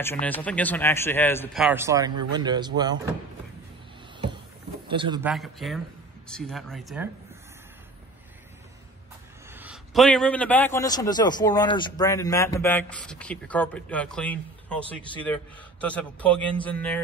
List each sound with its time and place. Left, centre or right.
0.0 s speech: centre
4.8 s speech: centre
5.3 s speech: centre
9.5 s a man's voice: centre